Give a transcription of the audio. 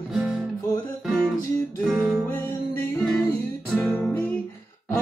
For the things you do endear you to me.